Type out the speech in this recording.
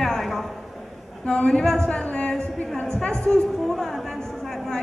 Ikke? Nå, men i hvert fald, så fik vi 50.000 kroner af Dansk, nej.